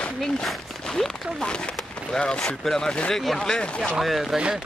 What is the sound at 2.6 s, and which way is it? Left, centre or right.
Speech, centre.